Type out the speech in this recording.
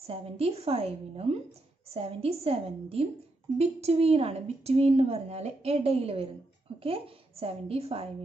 75-നും 77-ന്റെയും between ആണ്. Between എന്ന് പറഞ്ഞാൽ ഇടയിൽ വരുന്നു. ഓക്കെ, 75.